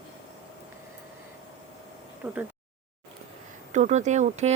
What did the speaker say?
টোটোতে উঠে।